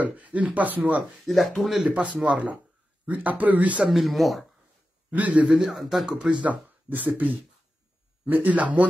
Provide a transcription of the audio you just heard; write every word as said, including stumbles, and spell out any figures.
Une passe noire. Il a tourné les passes noires là. Après huit cent mille morts. Lui, il est venu en tant que président de ce pays. Mais il a montré.